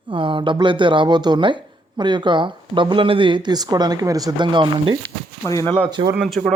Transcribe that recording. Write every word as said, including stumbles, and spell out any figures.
డబ్బులు అయితే రాబోతూ ఉన్నాయి. మరి యొక్క డబ్బులు అనేది తీసుకోవడానికి మీరు సిద్ధంగా ఉండండి. మరి ఈ నెల చివరి నుంచి కూడా.